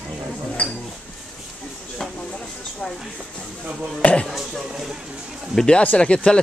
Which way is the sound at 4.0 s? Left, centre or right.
Left.